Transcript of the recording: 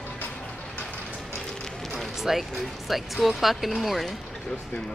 It's like 2 o'clock in the morning.